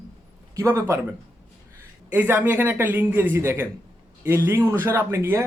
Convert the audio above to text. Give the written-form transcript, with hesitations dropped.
কিভাবে পারবেন? এই যে আমি এখানে একটা লিঙ্ক দিয়ে দিয়েছি, দেখেন, এই লিঙ্ক অনুসারে আপনি গিয়ে